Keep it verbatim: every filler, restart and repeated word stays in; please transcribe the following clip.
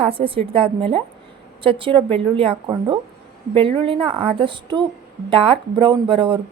ಸಾಸಿವೆ ಸಿಡ್ದಾದ್ಮೇಲೆ ಚಚ್ಚಿರೋ ಬೆಳ್ಳುಳ್ಳಿ ಹಾಕ್ಕೊಂಡು ಬೆಳ್ಳುಳ್ಳಿನ ಆದಷ್ಟು ಡಾರ್ಕ್ ಬ್ರೌನ್ ಬರೋವರೆಗೂ.